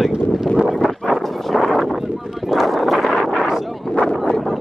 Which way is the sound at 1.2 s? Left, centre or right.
Centre.